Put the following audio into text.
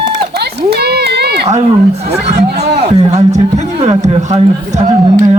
아유, 네, 아유, 제 팬인 것 같아요. 아유, 자주 뵙네요.